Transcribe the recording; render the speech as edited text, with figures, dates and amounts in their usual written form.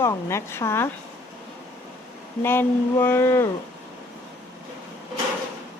ล่องนะคะ แน่นเวอร์